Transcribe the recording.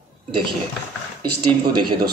देखिए इस टीम को देखिए दोस्तों।